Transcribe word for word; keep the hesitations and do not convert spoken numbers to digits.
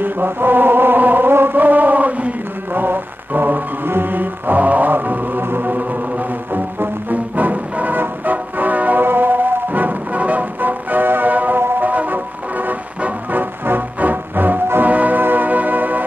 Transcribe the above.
今総動員の時たる。